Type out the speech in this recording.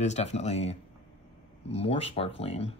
It is definitely more sparkling.